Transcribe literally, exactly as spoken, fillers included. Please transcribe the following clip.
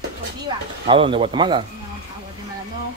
Pues iba. ¿A dónde? ¿Guatemala? No, a Guatemala no.